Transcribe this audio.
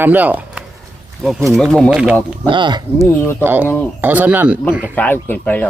ามแล้ว บ่พื้นมันบ่หมดดอก มันมีอยู่ตรง เอา เอาซ้ำนั่น มันก็สายเกินไปแล้ว